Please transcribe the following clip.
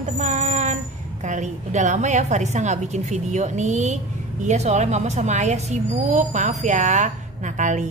Teman-teman, kali udah lama ya Farisa nggak bikin video nih. Iya, soalnya mama sama ayah sibuk, maaf ya. Nah, kali